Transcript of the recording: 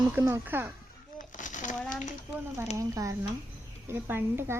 നമുക്ക് നോക്കാം. ഇത് കോളാമ്പിപ്പൂ എന്ന് പറയാൻ കാരണം ഇത് പണ്ട്.